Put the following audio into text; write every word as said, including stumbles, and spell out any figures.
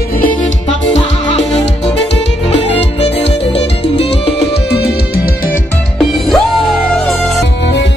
Papá.